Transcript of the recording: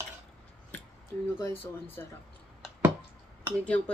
Ano guys, oh, ang sarap. Lagyan ko.